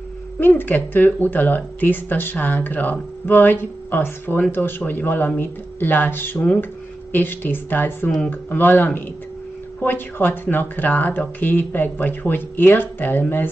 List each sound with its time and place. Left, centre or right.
0.4 s speech: left